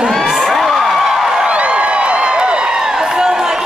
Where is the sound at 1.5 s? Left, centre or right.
Right.